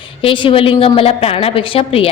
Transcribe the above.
हे शिवलिंग मला प्राणापेक्षा प्रिय.